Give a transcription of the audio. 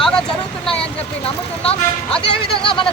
బాగా జరుగుతున్నాయని చెప్పి నమ్ముతున్నాం. అదేవిధంగా మన